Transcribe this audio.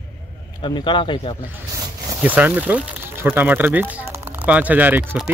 अब निकाला कहीं पे आपने। किसान मित्रों, छोटा मटर बीज 5130।